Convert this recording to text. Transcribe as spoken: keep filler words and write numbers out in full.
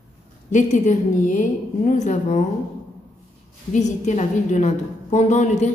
L'été dernier, nous avons visité la ville de Nador. Pendant le dernier.